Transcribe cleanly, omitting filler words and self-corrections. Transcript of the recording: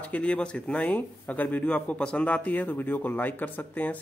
आज के लिए बस इतना ही। अगर वीडियो आपको पसंद आती है तो वीडियो को लाइक कर सकते हैं।